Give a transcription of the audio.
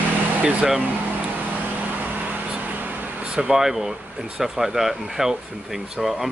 His survival and stuff like that, and health and things. So I'm